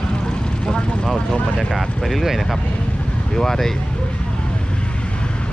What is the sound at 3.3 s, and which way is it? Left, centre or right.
Speech, centre.